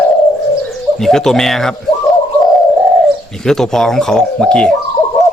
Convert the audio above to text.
นี่คือตัวแม่ครับ นี่คือตัวพอของเขาเมื่อกี้